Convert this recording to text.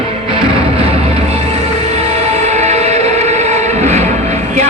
क्या?